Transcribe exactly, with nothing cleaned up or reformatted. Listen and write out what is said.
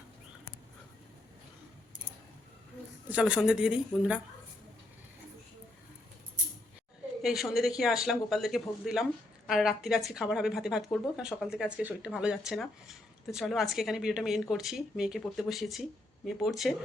তো চলো সন্ধে দিয়ে দিই বন্ধুরা। এই সন্ধে দেখিয়ে আসলাম, গোপালদেরকে ভোগ দিলাম। আর রাত্রিরে আজকে খাবার হবে ভাতে ভাত করবো, কারণ সকাল থেকে আজকে শরীরটা ভালো যাচ্ছে না। তো চলো আজকে এখানে ভিডিওটা আমি এন্ড করছি। মেয়েকে পড়তে বসিয়েছি, মেয়ে পড়ছে।